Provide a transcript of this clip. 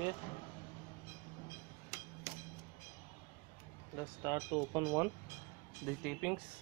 Okay, let's start to open one the tapings.